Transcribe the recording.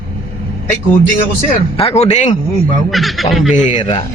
Ay, coding ako, sir. Ah, coding? Oo, bawal. Pambihira.